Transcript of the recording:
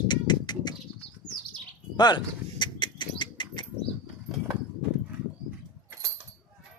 Bar.